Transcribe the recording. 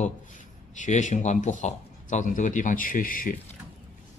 血液循环不好，造成这个地方缺血。